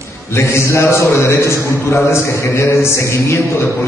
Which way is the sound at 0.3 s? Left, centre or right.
Left.